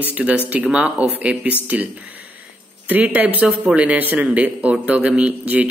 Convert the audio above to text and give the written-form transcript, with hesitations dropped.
To the stigma of a pistil. Three types of pollination ഉണ്ട്: autogamy,